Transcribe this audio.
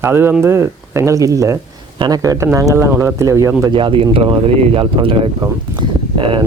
அது வந்து எங்களுக்கு இல்லை. ஆனால் கேட்டால் நாங்கள்லாம் உலகத்தில் உயர்ந்த ஜாதின்ற மாதிரி யாழ்ப்பாணத்தில் கிடைப்போம்.